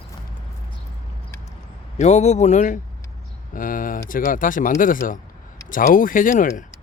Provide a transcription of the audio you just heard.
이 부분을 제가 다시 만들어서 좌우 회전을.